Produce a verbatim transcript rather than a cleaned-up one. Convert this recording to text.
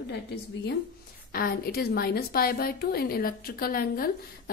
That is V M, and it is minus pi by two in electrical angle.